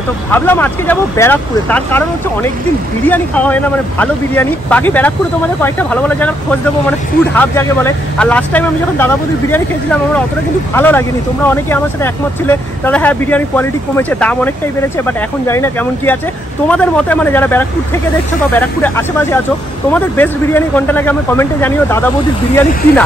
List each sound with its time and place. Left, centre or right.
0.3 s speech: centre
7.3 s speech: centre